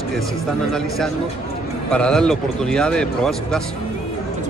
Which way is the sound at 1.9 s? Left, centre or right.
Centre.